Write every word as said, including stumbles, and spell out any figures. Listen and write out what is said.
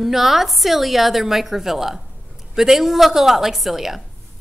Not cilia, they're microvilli, but they look a lot like cilia.